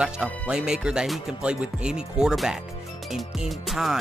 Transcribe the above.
Such a playmaker that he can play with any quarterback in any time.